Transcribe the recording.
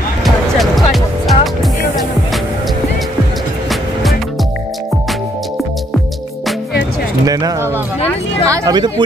चलो। नैना अभी तो पूरी।